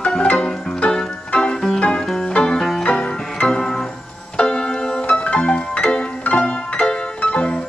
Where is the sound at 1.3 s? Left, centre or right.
Left.